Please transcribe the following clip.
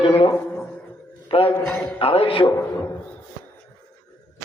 জন্য প্রায় 250।